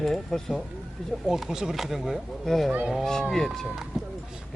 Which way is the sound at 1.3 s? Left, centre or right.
Centre.